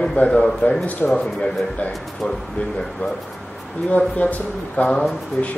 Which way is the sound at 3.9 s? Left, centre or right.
Left.